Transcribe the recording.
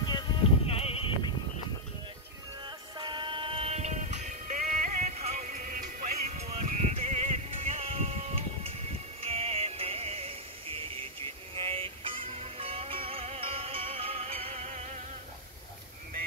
Những ngày binh lửa chưa sang, để không quây quần bên nhau, nghe mẹ kể chuyện ngày xưa.